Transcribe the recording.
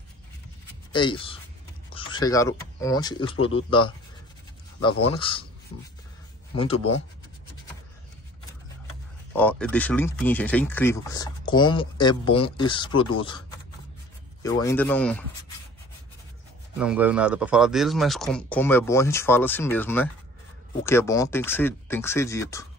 É isso. Chegaram ontem os produtos da Vonax. Muito bom. Ó, ele deixa limpinho, gente. É incrível como é bom esses produtos. Eu ainda não ganho nada para falar deles, mas como é bom a gente fala assim mesmo, né? O que é bom tem que ser dito.